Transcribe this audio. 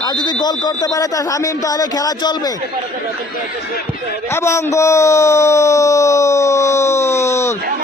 আর যদি গোল করতে পারে তা শামীম, তাহলে খেলা চলবে। এবং গোল!